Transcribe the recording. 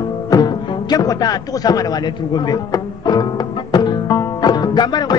Ken kota toxo sama da wale turgombe. Gambare ko.